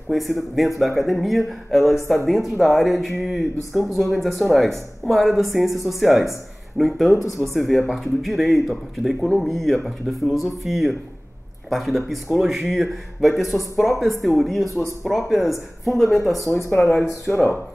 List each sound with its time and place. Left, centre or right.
0.1 s speech: centre
16.4 s speech: left